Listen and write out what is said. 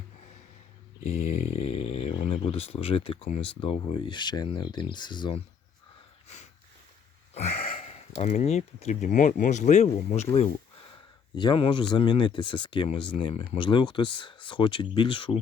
І вони будуть служити комусь довго і ще не один сезон. А мені потрібні, можливо, я можу замінитися з кимось з ними. Можливо, хтось схоче більшу.